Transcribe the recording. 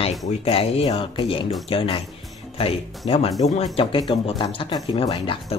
Của cái dạng đồ chơi này. Thì nếu mà đúng á, trong cái combo tam sách á, khi mấy bạn đặt từ.